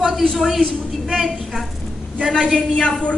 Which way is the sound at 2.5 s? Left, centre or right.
Centre.